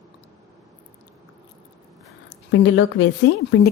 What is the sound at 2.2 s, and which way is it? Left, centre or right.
Speech, left.